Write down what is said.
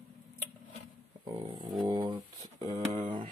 Вот.